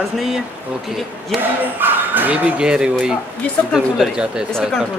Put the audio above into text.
नहीं है। ओके। ठीक है, ये भी है, ये भी गियर है वही, ये सब इधर उधर जाता है, इसका।